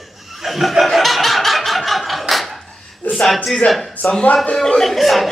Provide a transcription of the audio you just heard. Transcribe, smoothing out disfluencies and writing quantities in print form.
સાચી છે, સંવાદ તો એવો.